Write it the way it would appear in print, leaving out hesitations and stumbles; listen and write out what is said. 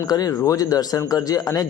કરી રોજ દર્શન કરજે અને.